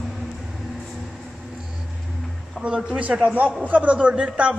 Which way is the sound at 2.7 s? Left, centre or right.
Centre.